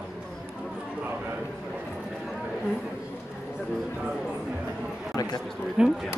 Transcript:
Mm.